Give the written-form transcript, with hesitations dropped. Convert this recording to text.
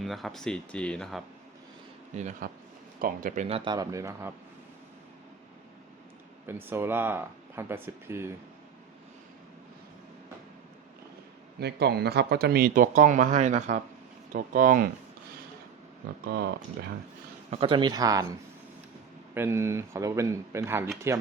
นะครับ 4G นะครับ นี่นะครับ กล่องจะเป็นหน้าตาแบบนี้นะครับ เป็นโซล่า 1080p ในกล่องนะครับก็จะมีตัวกล้องมาให้นะครับ ตัวกล้อง แล้วก็เดี๋ยวฮะแล้วก็จะมีถ่าน เป็นขอเรียกว่าเป็นถ่านลิเธียม